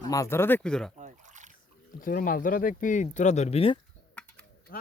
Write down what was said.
মাছ ধরা দেখবি তোরা? তোরা মাছ ধরা দেখবি, তোরা ধরবি না?